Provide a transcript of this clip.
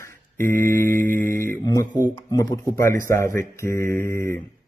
E mwen potko pale sa avèk.